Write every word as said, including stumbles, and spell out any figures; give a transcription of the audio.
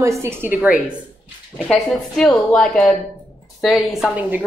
Almost sixty degrees. Okay, so it's still like a thirty something degree.